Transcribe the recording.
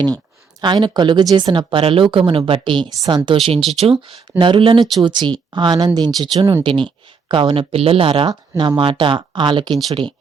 ఆయన కలుగజేసిన పరలోకమును బట్టి సంతోషించుచు నరులను చూచి ఆనందించుచు నుంటిని. కావున పిల్లలారా, నా మాట ఆలకించుడి.